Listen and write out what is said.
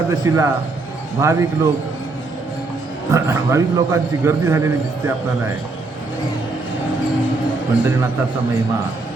एकादशीला भाविक लोकांची गर्दी झालेली दिसते आपल्याला आहे. पंढरीनाथाचा महिमा.